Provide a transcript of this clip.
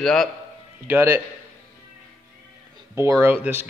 It up, gut it, bore out this